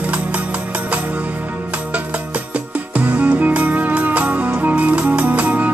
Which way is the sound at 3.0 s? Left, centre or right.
Right.